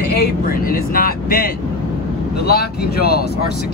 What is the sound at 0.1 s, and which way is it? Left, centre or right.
Speech, left.